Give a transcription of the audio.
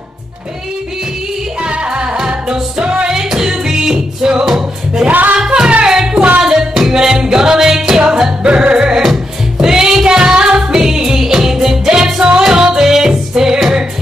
Baby, I have no story to be told, but I've heard quite a few, and I'm gonna make your heart burn. Think of me in the depths of your despair.